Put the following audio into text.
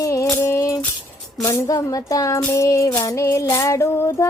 રે. મનગમતા મેવાને લાડુ.